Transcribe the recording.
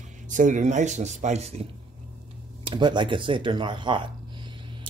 So they're nice and spicy. But like I said, they're not hot.